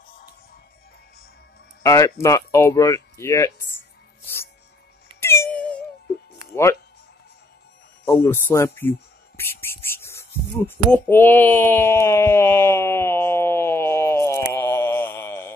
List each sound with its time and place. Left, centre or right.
1.8 s speech: centre
5.2 s music: centre
8.2 s speech: centre
9.4 s a sound: centre